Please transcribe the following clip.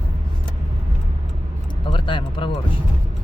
Повертаємо праворуч.